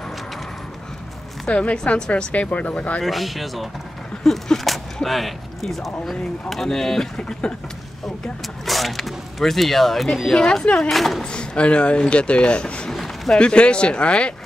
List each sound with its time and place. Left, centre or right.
1.5 s speech: left
2.0 s speech: left
2.3 s speech: left
3.0 s speech: centre
4.2 s a sound: centre
5.0 s speech: centre
8.6 s speech: centre
10.3 s speech: centre
10.9 s speech: centre
11.2 s speech: left
12.9 s a sound: centre
13.4 s speech: left